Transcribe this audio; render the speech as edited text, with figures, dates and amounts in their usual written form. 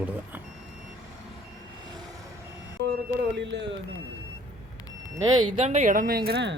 கூட வழியில். டேய், இதாண்டா இடமேங்கிறேன்.